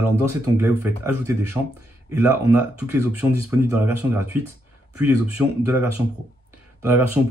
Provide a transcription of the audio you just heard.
Allant dans cet onglet, vous faites ajouter des champs et là on a toutes les options disponibles dans la version gratuite, puis les options de la version pro. Dans la version